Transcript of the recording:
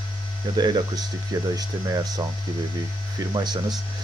Ya da El Akustik ya da işte Meyer Sound gibi bir firmaysanız.